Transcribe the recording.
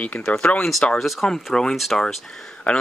You can throw throwing stars. Let's call them throwing stars. I don't